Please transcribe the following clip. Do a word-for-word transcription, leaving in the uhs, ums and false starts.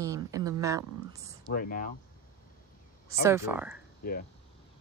In the mountains. Right now? So far. Yeah.